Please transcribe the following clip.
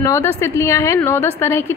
9-10 तितलियां हैं, 9-10 तरह की।